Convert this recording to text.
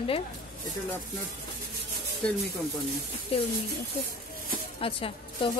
এটা হলো আপনার টেলমি কোম্পানি। টেলমি, ওকে। আচ্ছা, তো।